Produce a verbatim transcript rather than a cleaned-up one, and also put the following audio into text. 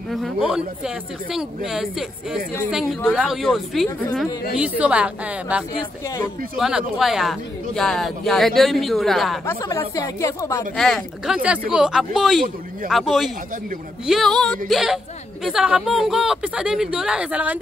O sur cinq mille dollars yo ozwi, biso baartiste wana droit ya ya deux mille dollars. Grande sœur sikoyo aboyi, aboyi ye o te, ezalaka bongo, pesa deux mille dollars ezalaka.